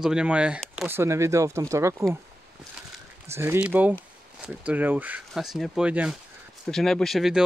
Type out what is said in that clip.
To bude moje posledné video v tomto roku z hríbov, pretože už asi nepôjdem. Takže najbližšie video.